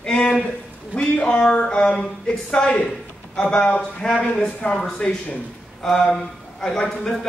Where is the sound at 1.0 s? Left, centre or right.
Centre.